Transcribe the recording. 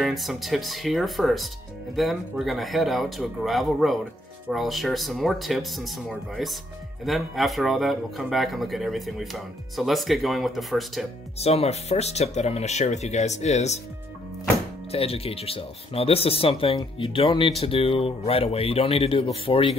Sharing some tips here first, and then we're going to head out to a gravel road where I'll share some more tips and some more advice. And then after all that, we'll come back and look at everything we found. So let's get going with the first tip. So my first tip that I'm going to share with you guys is to educate yourself. Now this is something you don't need to do right away. You don't need to do it before you